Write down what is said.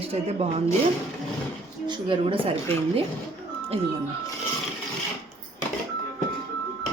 Taste అయితే బాగుంది, sugar కూడా సరిపోయింది. ఇదిగోండి.